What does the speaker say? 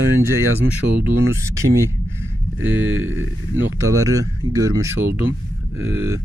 Önce yazmış olduğunuz kimi noktaları görmüş oldum.